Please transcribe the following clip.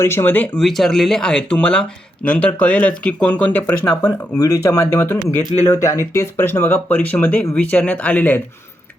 परीक्षेमध्ये विचारलेले आहेत. तुम्हाला नंतर कळेलच की कोणकोणते प्रश्न आपण व्हिडिओच्या माध्यमातून घेतलेले होते आणि तेच प्रश्न बघा परीक्षेमध्ये विचारण्यात आलेले आहेत.